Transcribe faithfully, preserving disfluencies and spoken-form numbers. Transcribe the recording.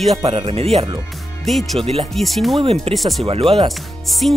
Para remediarlo. De hecho, de las diecinueve empresas evaluadas, cinco